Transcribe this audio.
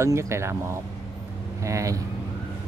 Lớn nhất này là 1, 2.